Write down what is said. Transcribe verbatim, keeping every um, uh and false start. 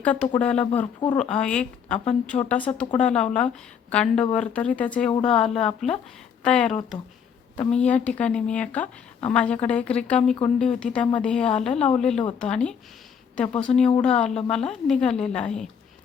एका तुकड्याला भरपूर, एक आपण छोटासा तुकडा लावला कांडवर तरी त्याचं एवढं आलं आपलं तयार होतं. तर मी या ठिकाणी मी एका माझ्याकडे एक रिकामी कुंडी होती, त्यामध्ये हे आलं लावलेलं होतं आणि त्यापासून एवढं आलं मला निघालेलं आहे.